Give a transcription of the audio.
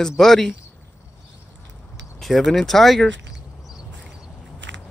His buddy, Kevin and Tiger.